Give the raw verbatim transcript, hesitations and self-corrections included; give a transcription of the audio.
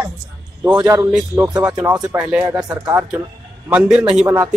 दो हज़ार उन्नीस लोकसभा चुनाव से पहले अगर सरकार चुन, मंदिर नहीं बनाती।